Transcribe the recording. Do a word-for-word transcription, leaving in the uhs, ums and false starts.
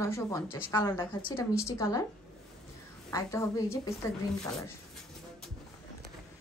নয়শো পঞ্চাশ। কালার দেখাচ্ছি, এটা মিষ্টি কালার, আর একটা হবে এই যে পেস্তা গ্রিন কালার।